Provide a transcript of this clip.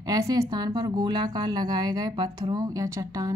ऐसे स्थान पर गोलाकार लगाए गए पत्थरों या चट्टान।